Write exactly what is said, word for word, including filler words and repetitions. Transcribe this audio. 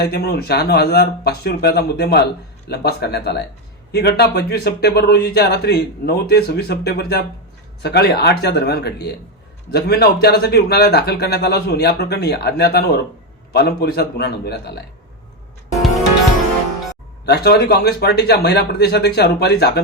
साहित्य मिळून शहाण्णव हजार पाचशे रुपयाचा मुद्देमाल लंपास करण्यात आला आहे. ही घटना पंचवीस सप्टेंबर रोजीच्या रात्री नऊ ते सव्वीस सप्टेंबरच्या सकाळी आठच्या दरम्यान घडली आहे. जखमींना उपचारासाठी रुग्णालयात दाखल करण्यात आलं असून या प्रकरणी अज्ञातांवर पालम पोलिसात गुन्हा नोंदवण्यात आला आहे. राष्ट्रवादी काँग्रेस पार्टीच्या महिला प्रदेशाध्यक्षा रुपाली चाकण.